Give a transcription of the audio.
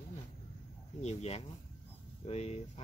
Nhiều dạng lắm. Rồi.